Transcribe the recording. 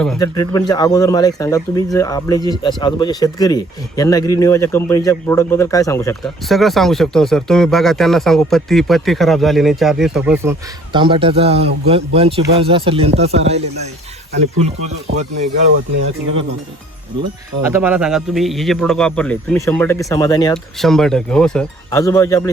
त्या ट्रीटमेंटच्या अगोदर मला एक सांगा, तुम्ही जे आपले जे आजूबाजूचे शेतकरी आहे, यांना ग्रीन युवाच्या कंपनीच्या प्रोडक्टबद्दल काय सांगू शकता? सगळं सांगू शकतो सर. तुम्ही बघा, त्यांना सांगू, पत्ती पत्ती खराब झाली नाही 4 दिवसापासून. तांबाट्याचा बंच बंच जसा लेन तसा राहिलेला आहे आणि फुलकुज होत नाही, गळ होत नाही, असं सगळं सांगतो. बरोबर. आता मला सांगा, तुम्ही हे जे प्रोडक्ट वापरले, तुम्ही 100% समाधानी आहात? 100% हो सर. आजूबाजूचे आपले.